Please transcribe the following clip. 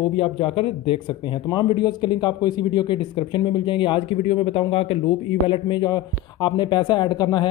वो भी आप जाकर देख सकते हैं। तमाम वीडियोस के लिंक आपको इसी वीडियो के डिस्क्रिप्शन में मिल जाएंगे। आज की वीडियो में बताऊंगा कि लूप ई वैलेट में जो आपने पैसा ऐड करना है।